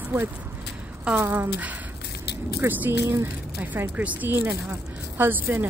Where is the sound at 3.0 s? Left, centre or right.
Right.